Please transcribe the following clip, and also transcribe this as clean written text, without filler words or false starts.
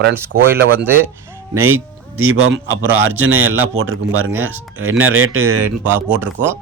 Friends, கோயிலில் வந்து நெய் தீபம் அப்புறம் அர்ச்சனை எல்லாம் போட்டிருக்கும் பாருங்கள். என்ன ரேட்டுன்னு போட்டிருக்கோம்.